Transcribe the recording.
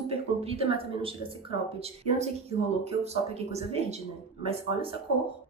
Super comprida, mas também não chega a ser cropped. E eu não sei o que que rolou, que eu só peguei coisa verde, né? Mas olha essa cor.